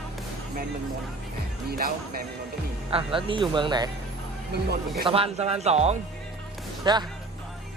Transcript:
แมนเมืองนนท์มีแล้วแมนเมืองนนท์ก็มี อ่ะแล้วนี่อยู่เมืองไหน เมืองนนท์เหมือนกัน สะพานสองนะ